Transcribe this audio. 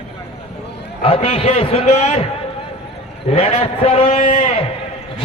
अतिशय सुंदर लढत चालू आहे.